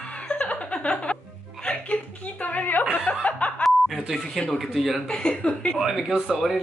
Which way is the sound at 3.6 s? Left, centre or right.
Centre.